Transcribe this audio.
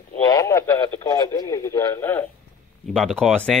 Well, I'm about to have to call them niggas right now. You about to call Sammy?